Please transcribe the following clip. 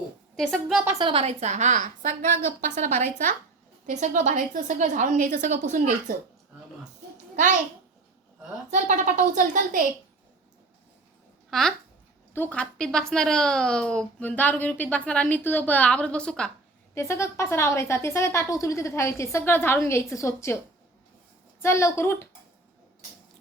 ते सगळं पसारा भरायचा. हा, सगळा पसारा भरायचा, ते सगळं भरायचं, सगळं झाडून घ्यायचं, सगळं पुसून घ्यायचं. काय? चल पटापटा उचल, चल ते. हा, तू खात पीत बसणार, दारू बिरू पीत बसणार आणि मी तुझं आवरत बसू का? ते सगळं पसारा आवरायचा, ते सगळे ताट उचलून तिथे ठेवायचे, सगळं झाडून घ्यायचं स्वच्छ. चल लवकर उठ.